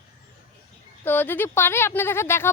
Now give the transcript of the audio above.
তো যদি পারে আপনাদেরকে দেখাবো।